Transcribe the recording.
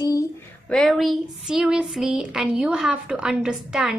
Very seriously, and you have to understand.